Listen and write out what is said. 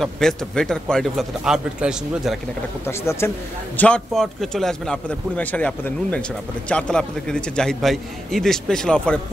Best better quality ফুল update কালেকশনগুলো যারা কেনাকাটা করতে আসতে যাচ্ছেন, ঝটপট করে চলে আসবেন আপনাদের পূর্ণিমা শাড়ি, আপনাদের নুন মেনশন, আপনাদের চারতলা আপনাদেরকে দিচ্ছে জাহিদ ভাই ঈদ স্পেশাল অফারে।